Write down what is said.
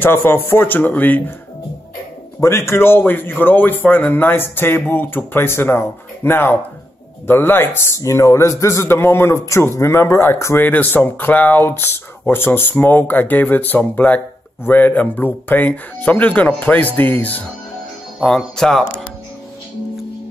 Tough, unfortunately, but you could always find a nice table to place it on. Now, the lights, you know, this is the moment of truth. Remember, I created some clouds or some smoke. I gave it some black, red, and blue paint. So I'm just gonna place these on top.